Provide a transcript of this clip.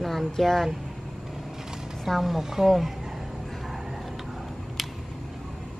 Nền trên xong một khuôn.